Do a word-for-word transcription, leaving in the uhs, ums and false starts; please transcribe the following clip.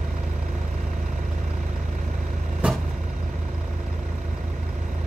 (no speech)